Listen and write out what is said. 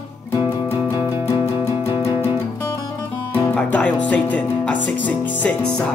I dial Satan at 666.